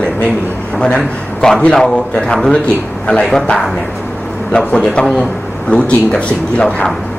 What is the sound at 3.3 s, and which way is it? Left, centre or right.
Speech, centre.